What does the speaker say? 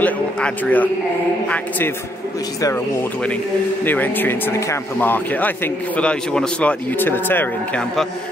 Little Adria Active, which is their award-winning new entry into the camper market. I think for those who want a slightly utilitarian camper,